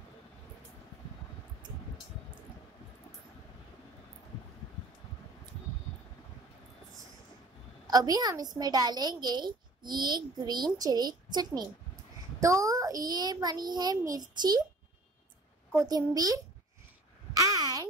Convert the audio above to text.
अभी हम इसमें डालेंगे ये ग्रीन चिली चटनी। तो ये बनी है मिर्ची, कोथिंबीर एंड।